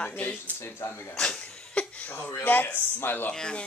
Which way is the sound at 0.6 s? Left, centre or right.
Left.